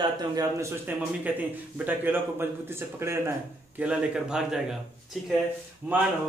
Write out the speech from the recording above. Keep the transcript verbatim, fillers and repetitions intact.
जाते होंगे। आपने सोचते हैं, मम्मी कहती हैं बेटा केला को मजबूती से पकड़े रहना है, केला लेकर भाग जाएगा, ठीक है। मानव।